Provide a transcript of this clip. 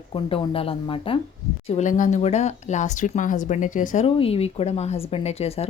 కలుపుకుంటూ ఉండాలన్నమాట. శివలింగాన్ని కూడా లాస్ట్ వీక్ మా హస్బెండే చేశారు, ఈ వీక్ కూడా మా హస్బెండే చేశారు.